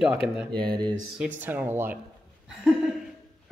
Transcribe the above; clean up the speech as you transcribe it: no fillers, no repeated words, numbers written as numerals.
Dark in there. Yeah, it is. You need to turn on a light.